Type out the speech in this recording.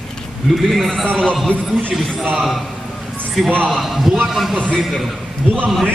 Людина ставила блискучі вистави, співала, була композитором, була.